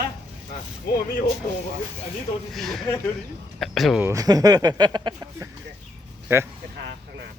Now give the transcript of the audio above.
โอ้มีหกโตอันนี้โตที่สี่ดูดิ โอ้โห ไปทาข้างหน้า